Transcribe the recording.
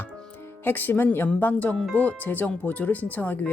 핵심은 연방정부 재정 보조를 신청하기 위해.